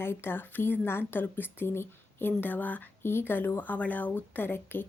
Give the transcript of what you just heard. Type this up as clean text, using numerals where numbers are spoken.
ಆಯ್ತಾ, ಫೀಸ್ ನಾನು ತಲುಪಿಸ್ತೀನಿ ಎಂದವ ಈಗಲೂ ಅವಳ ಉತ್ತರಕ್ಕೆ.